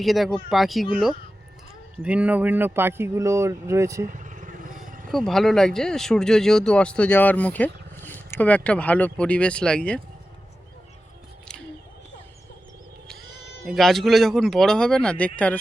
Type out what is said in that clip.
দেখো পাখিগুলো, ভিন্ন ভিন্ন পাখিগুলো রয়েছে, খুব ভালো লাগছে। সূর্য যেহেতু অস্ত যাওয়ার মুখে, খুব একটা ভালো পরিবেশ লাগছে। এই গাছগুলো যখন বড় হবে না, দেখতে আরো।